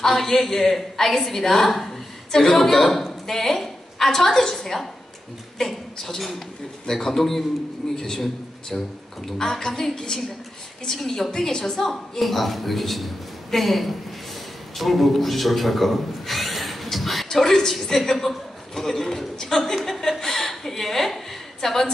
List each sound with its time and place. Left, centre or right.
0.0 s a woman's voice: centre
17.3 s a woman's voice: centre
18.8 s a woman's voice: centre